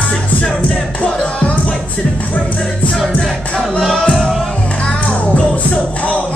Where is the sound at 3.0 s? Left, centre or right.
Centre.